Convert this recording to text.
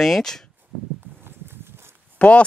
Frente. Posso.